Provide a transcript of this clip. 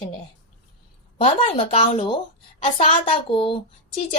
င်တယ်။ဝမ်းဗိုက်မကောင်းလို့အစားအသောက်ကိုကြည့်ကြ